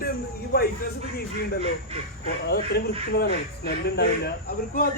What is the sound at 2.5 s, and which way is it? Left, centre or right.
Speech, left.